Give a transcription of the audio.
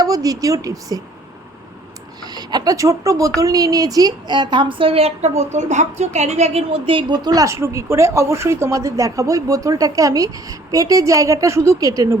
যাবো দ্বিতীয় টিপসে। একটা ছোট্ট বোতল নিয়ে নিয়েছি, থামস আপের একটা বোতল। ভাবছো ক্যারি ব্যাগের মধ্যে এই বোতল আসলো কী করে? অবশ্যই তোমাদের দেখাবো। এই বোতলটাকে আমি পেটের জায়গাটা শুধু কেটে নেব।